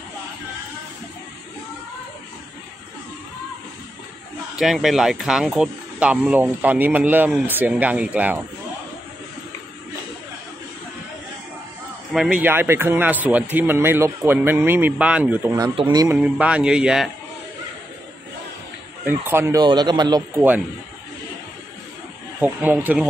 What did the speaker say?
แจ้งไปหลายครั้งเขาต่ำลงตอนนี้มันเริ่มเสียงดังอีกแล้ว ทำไมไม่ย้ายไปข้างหน้าสวนที่มันไม่รบกวนมันไม่มีบ้านอยู่ตรงนั้นตรงนี้มันมีบ้านเยอะแยะ เป็นคอนโดแล้วก็มันรบกวน6 โมงถึง